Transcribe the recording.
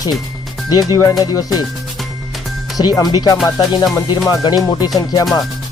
છે. દેવ દિવાળીના દિવસે શ્રી અંબિકા માતાજીના મંદિરમાં ઘણી મોટી સંખ્યામાં.